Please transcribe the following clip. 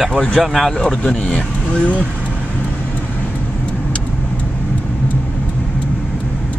والجامعة الأردنية. أيوه.